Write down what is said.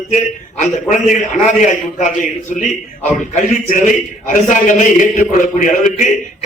அந்த குழந்தைகள் அனாதையாகி விட்டார்கள் என்று சொல்லி அவர்கள் கல்வி செலவை அரசாங்கமே ஏற்றுக்கொள்ளக்கூடிய அளவுக்கு.